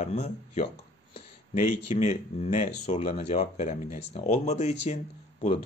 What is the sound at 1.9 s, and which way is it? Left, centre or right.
Speech, left.